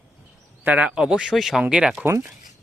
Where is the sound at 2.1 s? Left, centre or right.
Right.